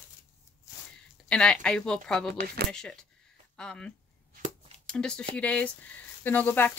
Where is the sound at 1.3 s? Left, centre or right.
Centre.